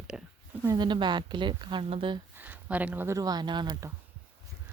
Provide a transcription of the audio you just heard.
ഇതിന്റെ ബാക്കിൽ കാണുന്നത് മരങ്ങളതൊരു വനമാണ് കേട്ടോ.